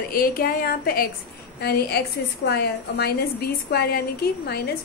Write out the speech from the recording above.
ए क्या है यहाँ पे x, यानी एक्स स्क्वायर और minus B square यानी कि माइनस।